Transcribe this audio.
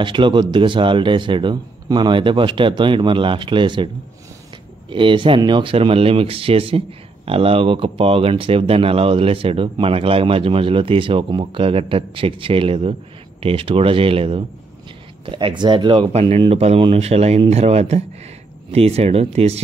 లాస్ట్లో కొద్దిగా సాల్ట్ వేసాడు. మనం అయితే ఫస్ట్ వేస్తాం, ఇటు మరి లాస్ట్లో వేసాడు. వేసి అన్నీ ఒకసారి మళ్ళీ మిక్స్ చేసి అలా ఒక పావు గంట సేపు దాన్ని అలా వదిలేసాడు. మనకులాగా మధ్య మధ్యలో తీసి ఒక ముక్క గట్ట చెక్ చేయలేదు, టేస్ట్ కూడా చేయలేదు. ఎగ్జాక్ట్లీ ఒక 12-13 నిమిషాలు అయిన తర్వాత తీసాడు. తీసి.